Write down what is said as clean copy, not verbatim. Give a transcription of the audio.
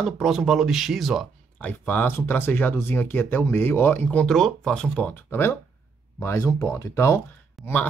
No próximo valor de x, ó. Aí faço um tracejadozinho aqui até o meio, ó. Encontrou? Faço um ponto, tá vendo? Mais um ponto. Então,